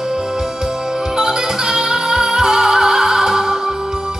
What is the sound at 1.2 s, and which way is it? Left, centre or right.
Music, centre.